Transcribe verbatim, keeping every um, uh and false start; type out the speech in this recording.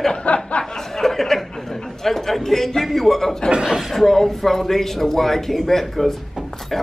I, I can't give you a, a, a strong foundation of why I came back, because.